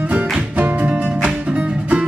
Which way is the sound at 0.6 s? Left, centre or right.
Right.